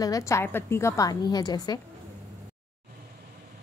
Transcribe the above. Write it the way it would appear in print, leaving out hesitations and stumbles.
लग रहा है चाय पत्ती का पानी है जैसे।